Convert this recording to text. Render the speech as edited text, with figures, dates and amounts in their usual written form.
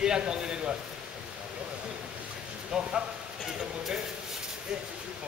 Il a tourné les doigts. Donc hop, de ton côté. Et.